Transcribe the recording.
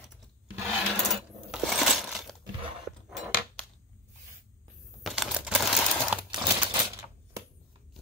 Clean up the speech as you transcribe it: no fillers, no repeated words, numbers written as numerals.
(no speech)